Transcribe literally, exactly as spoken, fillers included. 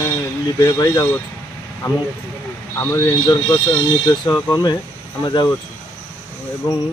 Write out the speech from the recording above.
ଲିଭେଇବା ପାଇଁ ଯାଉଅଛୁ। ଆମ ଆମ ରେଞ୍ଜରଙ୍କ ନିର୍ଦ୍ଦେଶ କ୍ରମେ ଆମେ ଯାଉଅଛୁ ଏବଂ।